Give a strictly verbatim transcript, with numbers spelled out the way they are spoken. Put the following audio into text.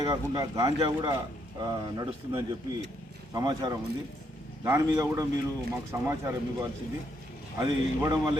కాకుండా గాంజా కూడా ఆ, నడుస్తుందని చెప్పి సమాచారం ఉంది. దాని మీద కూడా మీరు మాకు సమాచారం ఇవ్వాల్సింది. అది ఇవ్వడం వల్ల.